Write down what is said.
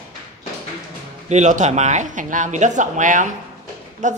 Đi nó thoải mái, hành lang vì đất rộng mà em. Đất.